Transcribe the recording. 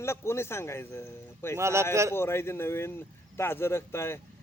कोणी सांगायचं? पैसा आहे, पोर आहे ते नवीन ताजं रक्त आहे.